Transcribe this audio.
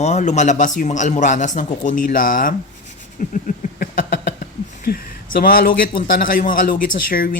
Lumalabas yung mga almoranas ng kuko nila. So mga kalugit, punta na kayo mga kalugit sa Sherwin.